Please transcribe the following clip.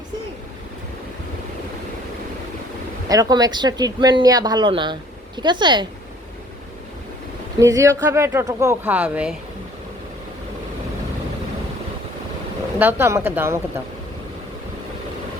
এরকম extra treatment নেওয়া ভালো না, ঠিক আছে? নিজেও খাবে, টোটোকেও খাওয়াবে। দাও তো, আমাকে দাও, আমাকে দাও।